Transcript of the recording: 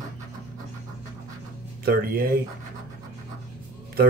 38,